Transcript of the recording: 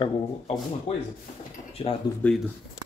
Alguma coisa? Tirar a dúvida aí do.